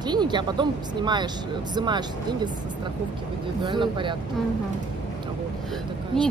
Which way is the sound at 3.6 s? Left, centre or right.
Centre.